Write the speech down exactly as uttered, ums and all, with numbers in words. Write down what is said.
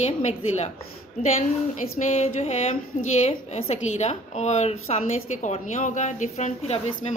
Maxilla. Then इसमें जो है ये स्क्लीरा और सामने इसके कॉर्निया होगा डिफरेंट। फिर अब इसमें।